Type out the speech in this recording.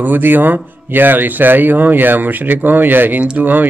यहूदी हों या ईसाई हों या मुशरिक हों या हिंदू हों।